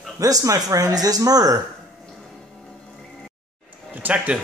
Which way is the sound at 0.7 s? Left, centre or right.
Right.